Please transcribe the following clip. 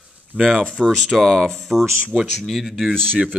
Now, first off, what you need to do to see if